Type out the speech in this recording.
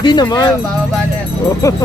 Di naman. Bababa na yan.